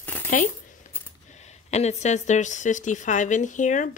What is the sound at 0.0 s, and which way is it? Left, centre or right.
Coin, centre.